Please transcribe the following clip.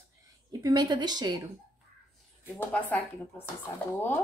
E pimenta de cheiro. Eu vou passar aqui no processador.